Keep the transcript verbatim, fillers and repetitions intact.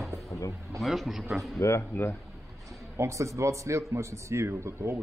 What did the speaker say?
Узнаешь мужика? Да, да. Он, кстати, двадцать лет носит Сьеви вот эту обувь.